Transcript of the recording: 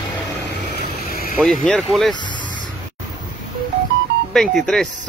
Hoy es miércoles 23.